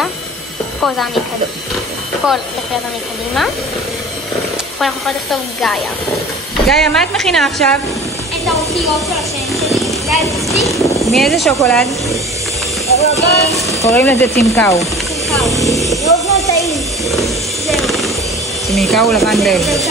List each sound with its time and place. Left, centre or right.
0.8 s speech: centre
2.2 s speech: centre
4.7 s speech: centre
9.5 s a sound: centre
10.6 s speech: centre
12.9 s speech: centre
13.7 s frying: centre
14.4 s a sound: centre
18.7 s speech: centre